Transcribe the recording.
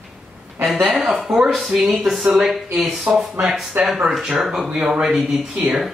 And then, of course, we need to select a softmax temperature, but we already did here.